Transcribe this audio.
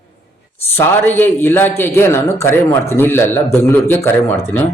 ಸಾರಿಗೆ ಇಲಾಖೆಗೆ ನಾನು ಕರೆ ಮಾಡ್ತೀನಿ, ಇಲ್ಲಲ್ಲ ಬೆಂಗಳೂರಿಗೆ ಕರೆ ಮಾಡ್ತೀನಿ.